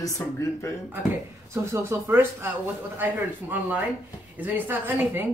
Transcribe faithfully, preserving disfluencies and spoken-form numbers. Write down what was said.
Use some green paint. Okay, so so so first, uh, what what I heard from online is when you start anything.